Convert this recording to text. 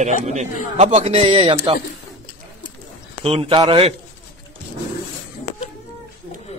Hapakne ye yam ta. Thun cha rahe.